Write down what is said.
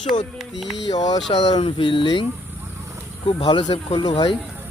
সত্যি অসাধারণ ফিল্ডিং, খুব ভালো সেভ করলো ভাই।